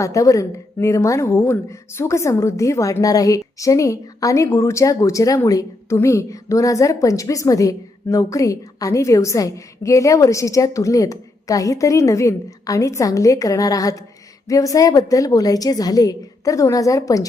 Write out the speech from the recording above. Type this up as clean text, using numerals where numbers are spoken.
वातावरण निर्माण होऊन सुख समृद्धी वाढणार आहे. शनी आणि गुरुच्या गोचरामुळे तुम्ही 2025मध्ये नोकरी आणि व्यवसाय गेल्या वर्षीच्या तुलनेत काहीतरी नवीन आणि चांगले करणार आहात. व्यवसायाबद्दल बोलायचे झाले तर 2025.